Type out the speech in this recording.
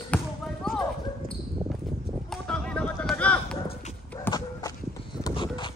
Putang ina ka talaga!